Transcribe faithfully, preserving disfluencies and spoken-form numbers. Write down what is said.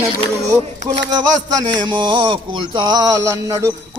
గురువు కుల వ్యవస్థనేమో కూల్చాలన్నడు.